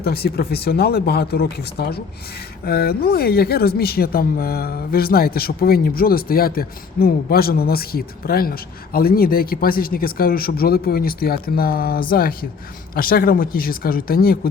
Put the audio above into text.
Там всі професіонали, багато років стажу. Ну і яке розміщення там, ви ж знаєте, що повинні бджоли стояти, ну, бажано на схід, правильно ж? Але ні, деякі пасічники скажуть, що бджоли повинні стояти на захід. А ще грамотніші скажуть, та ні, куди.